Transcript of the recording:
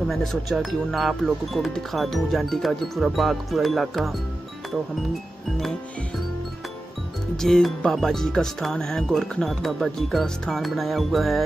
तो मैंने सोचा क्यों ना आप लोगों को भी दिखा दूं जांडी का जो पूरा बाग, पूरा इलाका। तो हमने ये बाबा जी का स्थान है, गोरखनाथ बाबा जी का स्थान बनाया हुआ है।